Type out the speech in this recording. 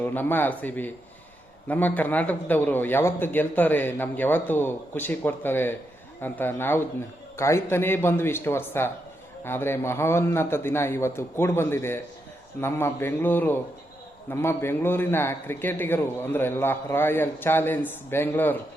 ನಮ್ಮ RCB, ನಮ್ಮ ಕರ್ನಾಟಕದವರು ಯಾವತ್ತು ಗೆಲ್ತಾರೆ, ನಮ್ಗೆ ಯಾವತ್ತು ಖುಷಿ ಕೊಡ್ತಾರೆ ಅಂತ ನಾವು ಕಾಯ್ತಾನೇ ಬಂದ್ವಿ ಇಷ್ಟು ವರ್ಷ. ಆದರೆ ಮಹೋನ್ನತ ದಿನ ಇವತ್ತು ಕೂಡ ಬಂದಿದೆ. ನಮ್ಮ ಬೆಂಗಳೂರಿನ ಕ್ರಿಕೆಟಿಗರು ಅಂದರೆ ಎಲ್ಲ ರಾಯಲ್ ಚಾಲೆಂಜ್ ಬೆಂಗಳೂರು.